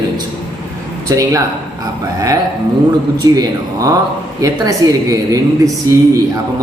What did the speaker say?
வச்சுக்கோ. சரிங்களா? அப்போ 3 குச்சி வேணும். எத்தனை சி இருக்கு? 2 சி. அப்போ.